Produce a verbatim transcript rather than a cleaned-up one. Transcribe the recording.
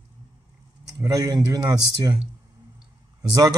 В районе двенадцати.